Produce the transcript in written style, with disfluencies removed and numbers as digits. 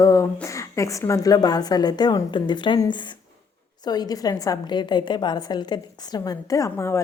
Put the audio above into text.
Next మంత్లో బారసాల అయితే ఉంటుంది ఫ్రెండ్స్. సో ఇది ఫ్రెండ్స్ అప్డేట్ అయితే. బారసాల అయితే నెక్స్ట్ మంత్ అమ్మ.